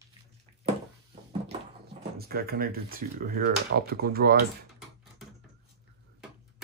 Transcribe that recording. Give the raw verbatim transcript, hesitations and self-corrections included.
It's got connected to here optical drive.